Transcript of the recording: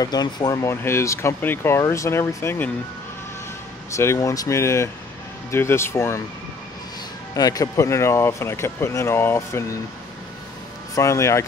I've done for him on his company cars and everything, and said he wants me to do this for him. And I kept putting it off, and I kept putting it off, and finally I